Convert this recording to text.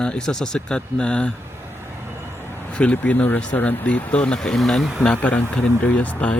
Isa sa sikat na Filipino restaurant dito na kainan na parang karinderya style.